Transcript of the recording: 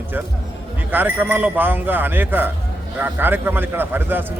ఈ కార్యక్రమాల్లో భాగంగా అనేక కార్యక్రమాలు ఇక్కడ హరిదాసులు.